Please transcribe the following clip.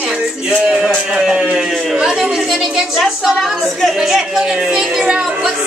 Yay! Mother was gonna get you socks, but she couldn't figure out what